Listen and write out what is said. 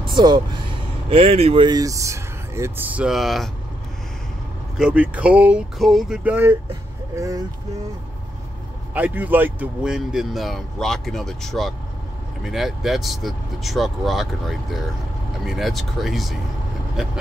So, anyways, it's gonna be cold, cold tonight, and I do like the wind and the rocking of the truck. I mean, that's the truck rocking right there. I mean, that's crazy.